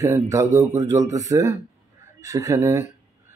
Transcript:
ধাউ ধাউ করে জ্বলতেছে সেখানে।